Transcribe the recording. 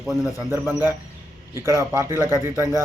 పొందిన సందర్భంగా ఇక్కడ పార్టీలకు అతీతంగా.